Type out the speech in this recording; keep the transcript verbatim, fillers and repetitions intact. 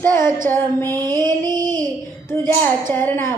चमेली तुझ्या चरणा.